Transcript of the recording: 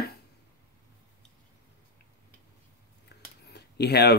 You have